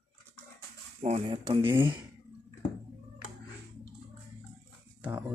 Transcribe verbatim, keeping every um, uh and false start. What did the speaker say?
Mao ni atong gi tao.